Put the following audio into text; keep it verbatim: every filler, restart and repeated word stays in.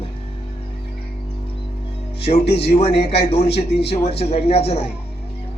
शेवटी जीवन हे काही दोनशे तीनशे वर्ष जगण्याचं नाही.